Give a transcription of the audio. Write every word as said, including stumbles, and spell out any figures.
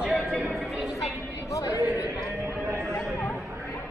Zero two, two minutes remaining.